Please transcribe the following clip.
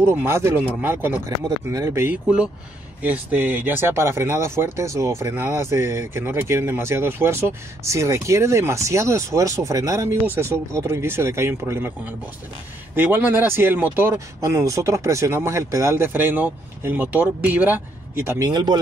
Más de lo normal cuando queremos detener el vehículo, ya sea para frenadas fuertes o frenadas que no requieren demasiado esfuerzo. Si requiere demasiado esfuerzo frenar, amigos, es otro indicio de que hay un problema con el booster. De igual manera, si el motor, cuando nosotros presionamos el pedal de freno, el motor vibra y también el volante.